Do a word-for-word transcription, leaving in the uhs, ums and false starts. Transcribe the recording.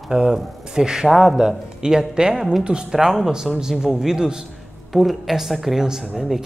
uh, fechada, e até muitos traumas são desenvolvidos por essa crença, né, de